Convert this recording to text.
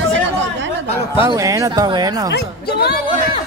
Está bueno, está bueno.